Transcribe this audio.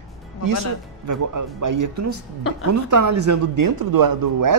Isso, Uma banana. Aí tu não, quando tu tá analisando dentro do